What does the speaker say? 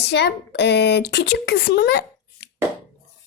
Küçük kısmını.